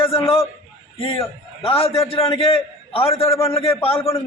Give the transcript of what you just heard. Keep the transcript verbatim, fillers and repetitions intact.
దేశంలో ఈ దాహాలు తీర్చడానికి ఆరు తడి బండ్లకి పాల్గొని.